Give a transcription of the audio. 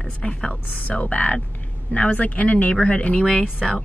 I felt so bad. And I was like in a neighborhood anyway, so.